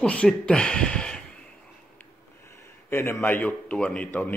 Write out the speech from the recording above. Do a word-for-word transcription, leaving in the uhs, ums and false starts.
Sitten enemmän juttua, niitä on.